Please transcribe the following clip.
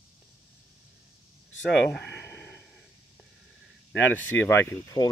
So, now to see if I can pull